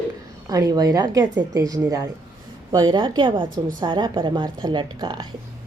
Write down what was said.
आणि वैराग्याचे तेज निराळे. वैराग्यावाचून सारा परमार्थ लटका आहे.